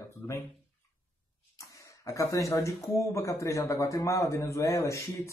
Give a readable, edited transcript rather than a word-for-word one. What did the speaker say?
Tudo bem? A Capitania Geral de Cuba, a Capitania Geral da Guatemala, Venezuela, Chile,